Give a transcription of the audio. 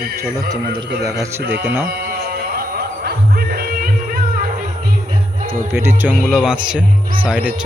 চলো তোমাদেরকে দেখাচ্ছি, দেখে নাও। তো পেটির চোঙগুলো বাঁধছে, সাইডের।